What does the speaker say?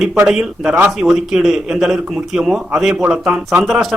அடிப்படையில் இந்த ராசி ஒதுக்கீடு எந்த அளவிற்கு முக்கியமோ அதே போலத்தான் சந்திராஷ்டம.